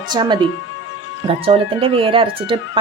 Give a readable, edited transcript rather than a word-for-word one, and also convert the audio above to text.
മതി. കച്ചോലത്തിന്റെ വേരരച്ചിട്ട്.